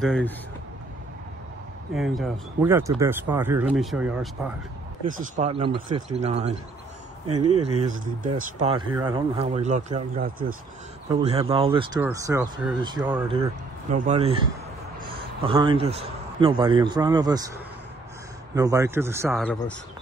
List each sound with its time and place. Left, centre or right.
0.0 s speech: centre
2.0 s speech: centre
5.2 s speech: right
7.9 s speech: right
8.5 s a man's voice: centre
13.3 s speech: right
15.4 s a man's voice: centre
18.5 s a man's voice: centre